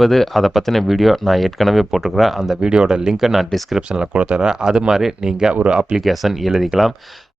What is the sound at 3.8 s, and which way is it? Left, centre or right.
Speech, right.